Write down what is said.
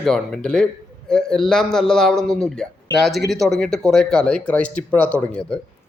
ഗവൺമെൻറ്റിൽ എല്ലാം നല്ലതാവണമെന്നൊന്നുമില്ല. രാജഗിരി തുടങ്ങിയിട്ട് കുറേ കാലമായി, ക്രൈസ്റ്റ് ഇപ്പോഴാണ് തുടങ്ങിയത്.